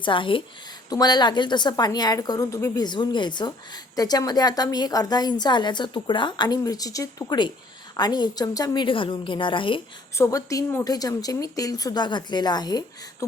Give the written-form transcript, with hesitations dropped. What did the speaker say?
आहे. तुम्हाला लागेल तसं पाणी ॲड करून तुम्ही भिजवून घ्यायचं. त्याच्यामध्ये आता मी एक अर्धा इंच आल्याचा तुकडा आणि मिरचीचे तुकडे आणि 1 चमचा मीठ घालून घेणार आहे. सोबत 3 मोठे चमचे मी तेलसुद्धा घातलेलं आहे.